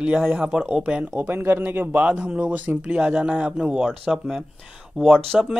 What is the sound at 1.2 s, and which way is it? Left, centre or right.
A man's voice, right.